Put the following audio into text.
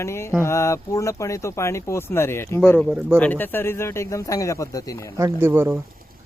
पूर्णपणे तो पाणी पोहोचणार आहे या ठिकाणी. बरोबर आहे, बरोबर. आणि त्याचा रिझल्ट एकदम चांगल्या पद्धतीने येणार. अगदी बरोबर.